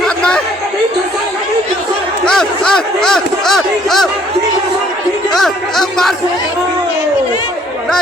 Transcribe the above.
ทันไหม เออ เออ เออ เออ เออ เออ เออ ปัด